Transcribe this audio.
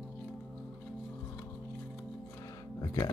Okay.